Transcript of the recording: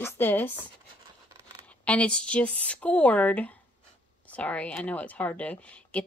Is this, and it's just scored. Sorry, I know it's hard to get.